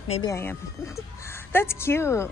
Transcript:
Maybe I am. That's cute.